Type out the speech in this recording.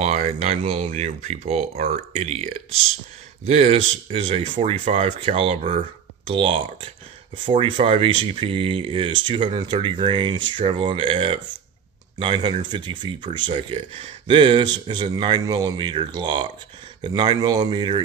Why 9mm people are idiots. This is a 45 caliber Glock. The 45 ACP is 230 grains traveling at 950 feet per second. This is a 9mm Glock. The 9mm